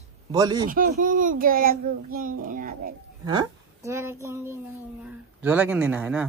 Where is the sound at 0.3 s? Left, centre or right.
Centre.